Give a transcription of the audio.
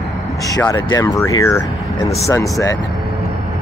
Shot of Denver here in the sunset.